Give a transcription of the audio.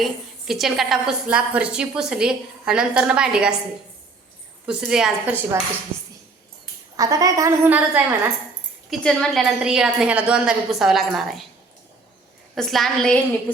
Kitchen कटा पुसला, फरशी पुसली आणि नंतर न भांडी घासली. पुसली आज फरशी बा कशी दिसते. आता काय घाण होणारच आहे म्हणा. किचन म्हटल्यानंतर येळात नाही, ह्याला दोनदा बी पुसावं लागणार आहे. कसलं आणलं यांनी.